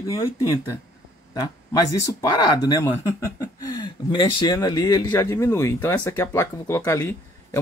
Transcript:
Em 80, tá? Mas isso parado, né, mano? Mexendo ali, ele já diminui. Então essa aqui é a placa que eu vou colocar ali. É.